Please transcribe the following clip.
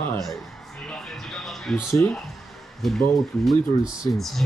You see? The boat literally sinks.